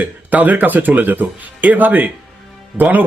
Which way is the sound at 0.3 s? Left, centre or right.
Right.